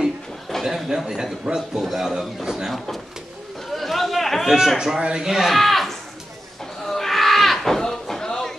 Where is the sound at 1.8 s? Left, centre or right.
Centre.